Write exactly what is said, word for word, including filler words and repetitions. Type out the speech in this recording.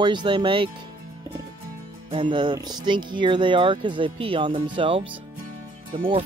Noise they make, and the stinkier they are 'cause they pee on themselves, the more